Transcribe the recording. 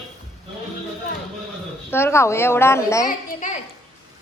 तर खाऊ एवढा आणलाय.